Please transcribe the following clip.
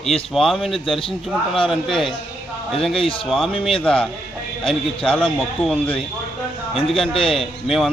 ఈ స్వామిని దర్శించుకుంటున్నారంటే నిజంగా ఈ స్వామి మీద ఆయనకి చాలా మక్కువ ఉంది. ఎందుకంటే మేము.